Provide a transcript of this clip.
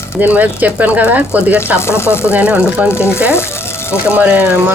దీని మీద చెప్పాను కదా, కొద్దిగా చప్పన పప్పు కానీ వండుకొని తింటే ఇంకా మరి.